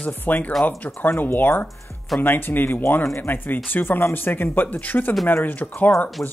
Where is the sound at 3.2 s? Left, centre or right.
Left.